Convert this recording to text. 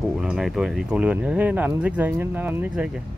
Cụ này tôi lại đi câu lươn thế, nó ăn dích dây, nó ăn dích dây kìa.